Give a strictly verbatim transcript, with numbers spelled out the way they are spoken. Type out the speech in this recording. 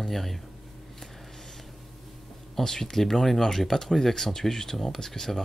On y arrive. Ensuite, les blancs et les noirs, je vais pas trop les accentuer justement parce que ça va